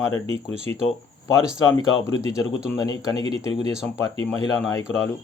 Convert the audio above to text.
రెడ్డి కృషితో పారిశ్రామిక అభివృద్ధి జరుగుతుందని కనిగిరి తెలుగుదేశం పార్టీ మహిళా నాయకురాలు.